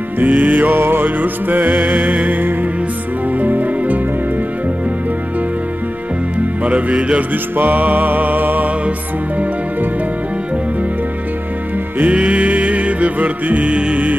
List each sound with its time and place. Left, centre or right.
0.2 s music: right
3.3 s music: right
6.6 s music: right
7.5 s music: right
12.1 s music: right
13.7 s music: right